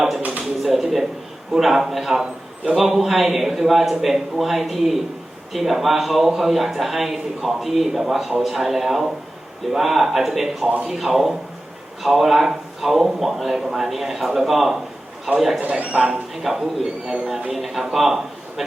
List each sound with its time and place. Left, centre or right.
0.2 s a sound: right
0.6 s a man's voice: centre
15.9 s speech: centre
16.3 s a man's voice: centre